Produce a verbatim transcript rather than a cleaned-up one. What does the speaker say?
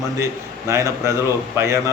మంది నాయన ప్రజలు ప్రయాణాలు.